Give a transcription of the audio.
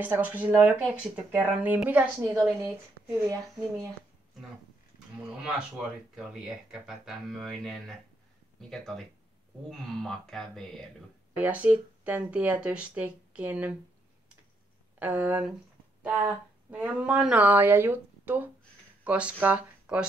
Koska sillä on jo keksitty kerran nimi. Mitäs niitä oli niitä hyviä nimiä? No, mun oma suosikki oli ehkäpä tämmöinen, mikä tää oli, kumma kävely. Ja sitten tietystikin tää meidän manaaja juttu, koska.